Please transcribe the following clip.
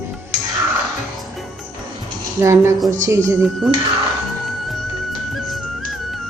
রান্না করছি, এই যে দেখুন।